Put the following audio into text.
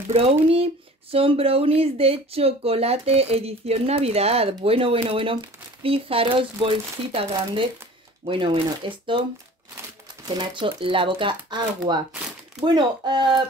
Brownie, son brownies de chocolate edición Navidad. Bueno, bueno, bueno, fijaros, bolsita grande. Bueno, bueno, esto se me ha hecho la boca agua. Bueno,